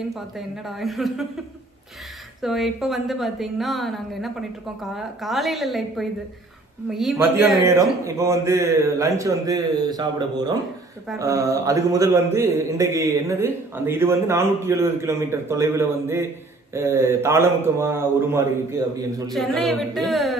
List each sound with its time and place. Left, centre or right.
0.1 s a woman's voice: centre
2.4 s a woman's voice: centre